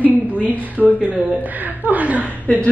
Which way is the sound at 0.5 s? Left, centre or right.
Right.